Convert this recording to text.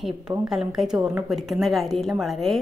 ഇപ്പം കല്ലുമ്മക്കായ് ചോറിന് പൊരിക്കുന്ന കാര്യമെല്ലാം വളരെ